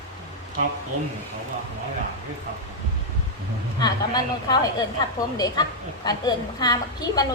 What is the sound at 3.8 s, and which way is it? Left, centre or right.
A woman's voice, centre.